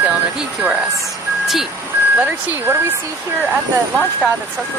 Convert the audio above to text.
L, M, N, P, Q, R, S, T. Letter T. What do we see here at the launch pad that starts with